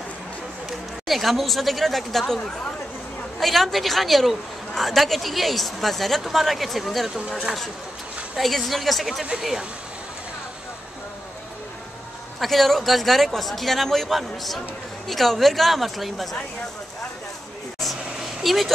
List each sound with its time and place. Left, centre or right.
0.7 s a woman's voice: centre
7.2 s speech: centre
8.4 s a woman's voice: centre
12.4 s a woman's voice: centre
18.4 s speech: centre